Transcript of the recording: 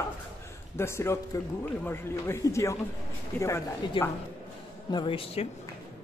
Do środka góry, możliwe, idziemy. Idziemy dalej. Idziemy na wejście.